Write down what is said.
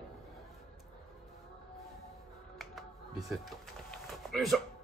リセット。よいしょ。